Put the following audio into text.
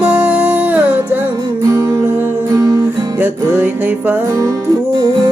มาจังเลย อยากเอ่ยให้ฟังทุ